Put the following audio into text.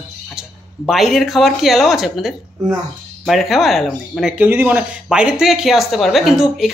আচ্ছা, বাইরের খাবার কি অ্যালাউ আছে আপনাদের? না, বাইরের খাবার অ্যালাউ নেই, মানে কেউ যদি মনে বাইরের থেকে খেয়ে আসতে পারবে, কিন্তু।